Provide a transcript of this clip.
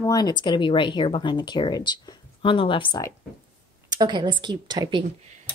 One, it's going to be right here behind the carriage on the left side. Okay, let's keep typing.